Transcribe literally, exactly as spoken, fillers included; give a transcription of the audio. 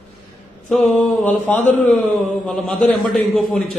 So వాళ్ళ father వాళ్ళ mother ఎంబటే ఇంకో ఫోన్ ఇచ్చారు.